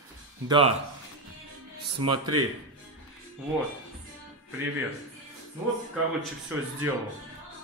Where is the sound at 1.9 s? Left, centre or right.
Right.